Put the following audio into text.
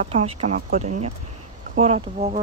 마탕 시켜놨거든요. 그거라도 먹을.